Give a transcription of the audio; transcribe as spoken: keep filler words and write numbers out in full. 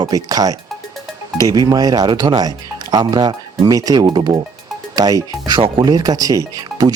অপেক্ষায়। দেবী মায়ের আরাধনায় আমরা মেতে উঠব, তাই সকলের কাছে পুজো।